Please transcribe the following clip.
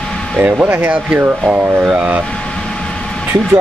And what I have here are two